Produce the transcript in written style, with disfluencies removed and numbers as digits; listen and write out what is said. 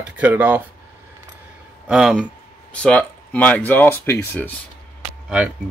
To cut it off. So my exhaust pieces, I